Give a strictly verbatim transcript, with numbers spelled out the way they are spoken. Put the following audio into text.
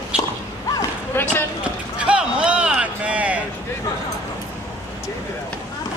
Correction. Come on, man!